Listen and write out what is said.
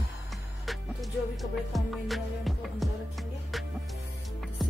तो जो भी कपड़े काम में नहीं आ रहे उनको अंदर रखेंगे।